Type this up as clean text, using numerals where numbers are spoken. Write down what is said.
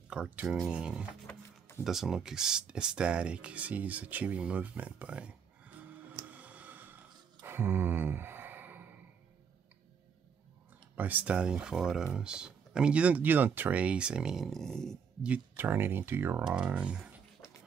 Cartooning. It doesn't look static. See, he's achieving movement by studying photos. I mean, you don't trace. I mean, you turn it into your own.